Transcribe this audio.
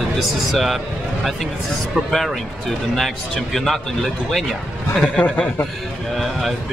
This is, I think this is preparing to the next Championato in Lithuania. I